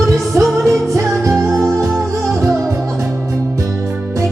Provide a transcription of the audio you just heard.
소리쳐도.